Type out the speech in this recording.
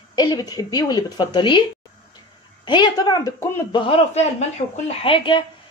اللي بتحبيه واللي بتفضليه. هي طبعا بتكون متبهره وفيها الملح وكل حاجة.